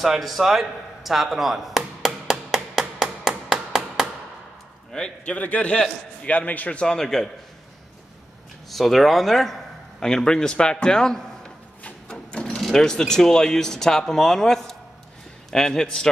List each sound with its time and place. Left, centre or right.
0.0 s chop: centre
4.9 s a man's voice: left
6.8 s speech: centre
8.6 s speech: centre
12.1 s a sound: centre
12.7 s speech: centre